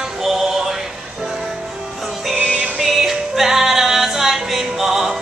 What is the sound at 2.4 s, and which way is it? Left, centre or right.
Music, right.